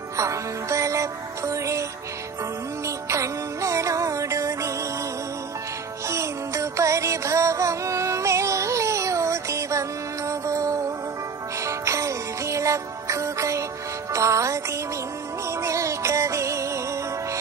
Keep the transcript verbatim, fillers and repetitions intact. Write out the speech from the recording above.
അമ്പലപ്പുഴ ഉണ്ണിക്കണ്ണനോടു നീ എന്തു പരിഭവം മെല്ലെയോതി വന്നുവോ? കൽവിളക്കുകൾ പാതി മിന്നി നിൽക്കവേ.